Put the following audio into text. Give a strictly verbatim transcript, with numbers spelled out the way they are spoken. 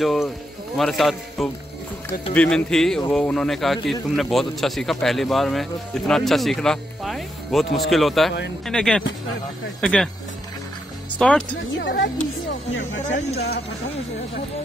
जो हमारे साथ तो वीमेन थी, वो उन्होंने कहा कि तुमने बहुत अच्छा सीखा, पहली बार में इतना अच्छा सीखना बहुत मुश्किल होता है। And again, again. Start.